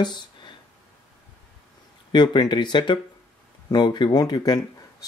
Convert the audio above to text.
Your printer is set up. Now if you want, you can